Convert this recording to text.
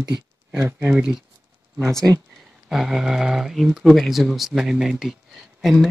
फ्यामिलीमा चाहिँ improve Exynos 990 and।